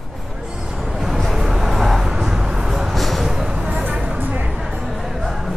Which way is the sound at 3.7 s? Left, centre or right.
Right.